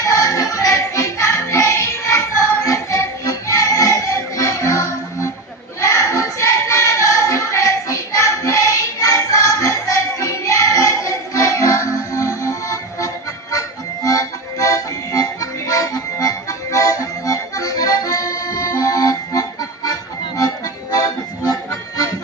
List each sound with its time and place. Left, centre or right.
0.0 s music: left
5.8 s child singing: left
13.5 s music: left